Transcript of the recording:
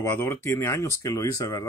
Trovador tiene años que lo hice, ¿verdad?